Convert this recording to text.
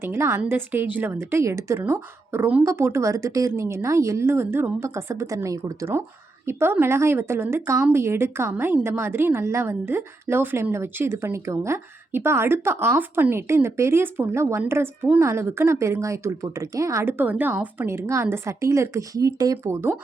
பார்த்தீங்களா, அந்த ஸ்டேஜில் வந்துட்டு எடுத்துடணும். ரொம்ப போட்டு வறுத்துட்டே இருந்தீங்கன்னா எள்ளு வந்து ரொம்ப கசப்பு தன்மையை கொடுத்துரும். இப்போ மிளகாய் வத்தல் வந்து காம்பு எடுக்காமல் இந்த மாதிரி நல்லா வந்து லோ ஃப்ளேமில் வச்சு இது பண்ணிக்கோங்க. இப்போ அடுப்பை ஆஃப் பண்ணிவிட்டு இந்த பெரிய ஸ்பூனில் 1.5 ஸ்பூன் அளவுக்கு நான் பெருங்காயத்தூள் போட்டிருக்கேன். அடுப்பை வந்து ஆஃப் பண்ணிடுங்க. அந்த சட்டியில் இருக்க ஹீட்டே போதும்.